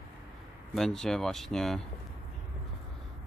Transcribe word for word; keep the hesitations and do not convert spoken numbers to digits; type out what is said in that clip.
Będzie właśnie.